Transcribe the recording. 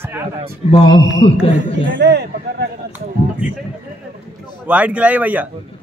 बहुत अच्छा। वाइड खिलाइए भैया।